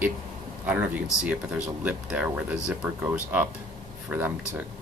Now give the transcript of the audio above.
I don't know if you can see it, but there's a lip there where the zipper goes up for them to